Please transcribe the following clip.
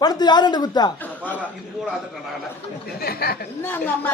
பணத்தை யாருண்டு குத்தா? பாரா, இது கூட அதட்டான்டா. என்ன உங்க அம்மா?